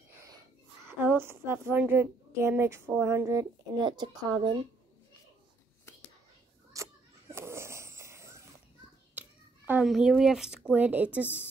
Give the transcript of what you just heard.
Health 500, damage 400, and that's a common. Here we have Squid. It's a